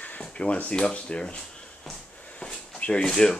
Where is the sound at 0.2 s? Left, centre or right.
Left.